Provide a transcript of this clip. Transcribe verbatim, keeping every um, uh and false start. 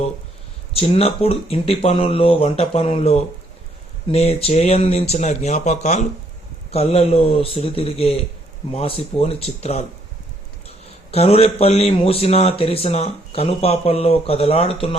చిన్నప్పుడు ఇంటి పనుల్లో, వంట పనుల్లో నే చేయందించిన జ్ఞాపకాలు కళ్ళలో సిడితిరిగే మాసిపోని చిత్రాలు. కనురెప్పల్ని మూసినా తెరిసినా కనుపాపల్లో కదలాడుతున్న.